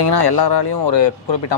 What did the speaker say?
எல்லாராலையும் ஒரு குறிப்பிட்ட.